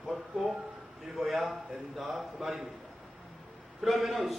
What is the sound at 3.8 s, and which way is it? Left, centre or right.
Speech, centre.